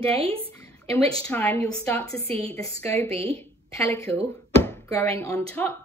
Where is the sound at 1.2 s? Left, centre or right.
Centre.